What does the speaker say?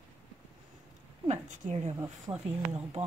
I'm not scared of a fluffy little ball.